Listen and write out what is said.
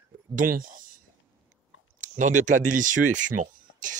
Dont dans des plats délicieux et fumants.